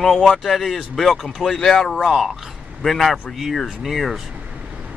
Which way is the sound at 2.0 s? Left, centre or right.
Centre.